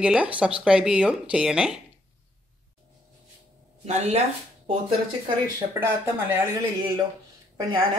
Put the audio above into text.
Subscribe ചെയ്യുകയും ചെയ്യണേ. നല്ല പോത്തിറച്ചിക്കറി ഇഷ്ടപ്പെടാത്ത മലയാളികളില്ലല്ലോ. അപ്പം ഞാൻ